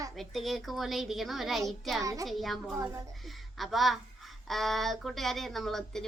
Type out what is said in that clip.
വെട്ട് കേക്ക് പോലെ ഇരിക്കണ ഒരു ഐറ്റമാണ് ചെയ്യാൻ പോണത്. അപ്പോൾ കൂട്ടുകാരെ, നമ്മൾ ഒത്തിരി